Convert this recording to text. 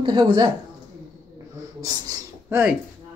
What the hell was that? Hey.